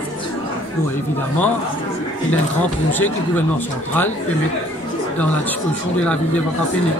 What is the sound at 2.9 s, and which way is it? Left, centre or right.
Speech, centre.